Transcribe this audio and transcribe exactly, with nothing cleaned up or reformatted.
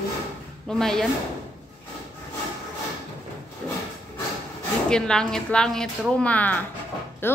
Lumayan. Tuh. Bikin langit-langit rumah.